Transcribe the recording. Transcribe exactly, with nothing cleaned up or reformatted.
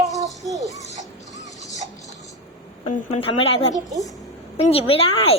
ฮอกกี้ มันมันทำไม่ได้เพื่อน หยิบดิ มันหยิบไม่ได้